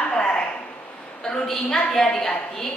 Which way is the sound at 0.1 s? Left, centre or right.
Left.